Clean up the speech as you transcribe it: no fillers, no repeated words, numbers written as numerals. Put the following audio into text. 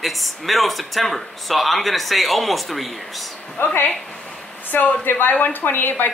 It's middle of September, so I'm gonna say almost 3 years. Okay. So divide 128 by